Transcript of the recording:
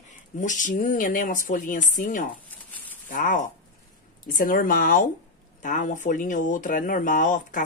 Murchinha, né? Umas folhinhas assim, ó. Tá, ó. Isso é normal, tá? Uma folhinha ou outra é normal, ficar.